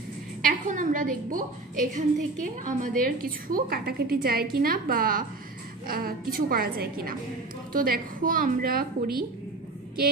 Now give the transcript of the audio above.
এখন আমরা দেখব এখান থেকে আমাদের কিছু কাটাকাটি যায় কিনা বা কিছু করা যায় কিনা। তো দেখো, আমরা করি।